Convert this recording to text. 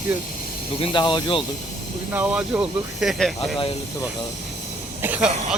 Bugün de havacı olduk. Bugün havacı olduk. Hadi hayırlısı bakalım.